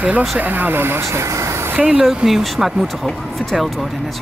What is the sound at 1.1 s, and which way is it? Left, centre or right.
Vehicle, right.